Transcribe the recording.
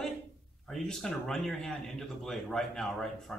Are you just going to run your hand into the blade right now, right in front